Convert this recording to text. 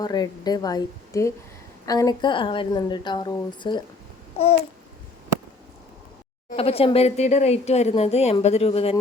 Red, white അങ്ങനെയൊക്കെ വരുന്നുണ്ട് കേട്ടോ. റോസ്. അപ്പോൾ ചെമ്പരത്തിയുടെ റേറ്റ് വരുന്നത് 80 രൂപ തന്നെ.